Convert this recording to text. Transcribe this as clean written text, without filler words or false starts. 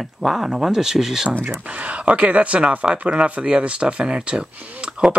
Wow, no wonder Susie's song in German. Okay, that's enough. I put enough of the other stuff in there too. Hope